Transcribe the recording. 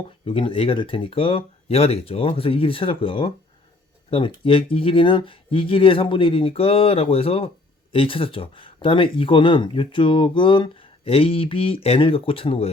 여기는 A가 될 테니까 얘가 되겠죠. 그래서 이 길이 찾았고요. 그 다음에 이 길이는 이 길이의 3분의 1이니까 라고 해서 A 찾았죠. 그 다음에 이거는 이쪽은 ABN을 갖고 찾는 거예요.